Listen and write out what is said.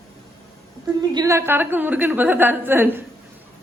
இன்னைக்கு நான் கறக்கு முறுக்குன்னு பார்த்தா தர்சன்.